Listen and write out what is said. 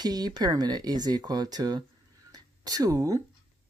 P perimeter is equal to 2.